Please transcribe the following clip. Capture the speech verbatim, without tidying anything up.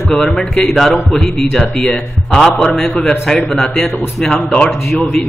Government के इदारों को ही दी जाती है। आप और मैं कोई वेबसाइट बनाते हैं तो उसमें हम dot G O V.